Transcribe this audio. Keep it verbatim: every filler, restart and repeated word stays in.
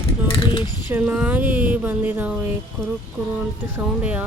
ನೋಡಿ ಎಷ್ಟು ಚೆನ್ನಾಗಿ ಬಂದಿದಾವೆ, ಕುರು ಕುರು ಅಂತ ಸೌಂಡ್.